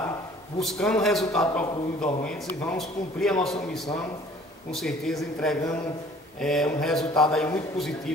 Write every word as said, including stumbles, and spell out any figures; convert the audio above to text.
Buscando resultado para o Clube Dormentes e vamos cumprir a nossa missão, com certeza entregando é, um resultado aí muito positivo.